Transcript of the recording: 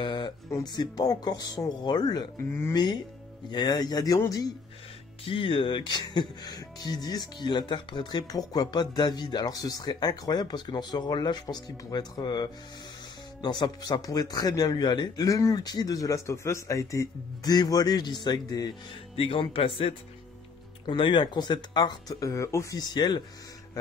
On ne sait pas encore son rôle, mais il y a des on-dit qui disent qu'il interpréterait pourquoi pas David. Alors ce serait incroyable parce que dans ce rôle-là, je pense qu'il pourrait être... Non, ça pourrait très bien lui aller. Le multi de The Last of Us a été dévoilé, je dis ça avec des grandes pincettes. On a eu un concept art officiel.